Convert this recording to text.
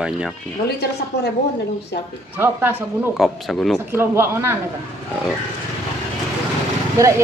Banyaknya. Beli cara 10 ribuan dong siap. Sok tah sagunuk. Kop sagunuk. Sakilo 2 onan eta. Heeh. Geura.